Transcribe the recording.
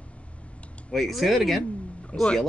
Wait, say that again. What's What? yellow?